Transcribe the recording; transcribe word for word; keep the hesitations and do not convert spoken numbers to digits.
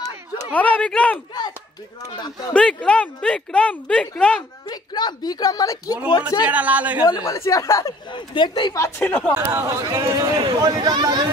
হবে বিক্রম, বিক্রম, বিক্রম, বিক্রম, বিক্রম, বিক্রম মানে কি করছে? চেহারা লাল হয়ে গেছে। বলে চেহারা দেখতেই পাচ্ছি না।